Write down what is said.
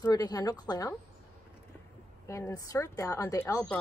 Through the handle clamp and insert that on the elbow.